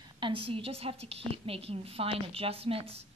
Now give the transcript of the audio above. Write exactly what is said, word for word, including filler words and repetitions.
And so you just have to keep making fine adjustments.